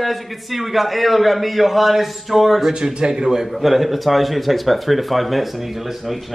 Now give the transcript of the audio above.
As you can see, we got Ayla, we got me, Johannes, George. Richard, take it away, bro. I'm going to hypnotize you. It takes about 3 to 5 minutes. I need you to listen to each and